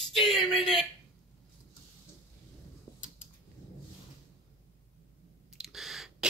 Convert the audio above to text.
Exterminate!